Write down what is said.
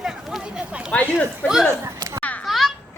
ไปยืดไปยืด